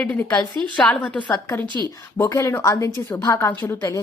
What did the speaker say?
రెడ్డిని కలిసి శాలువాతో సత్కరించి బొకేలను అందించి శుభాకాంక్షలు తెలియజేశారు.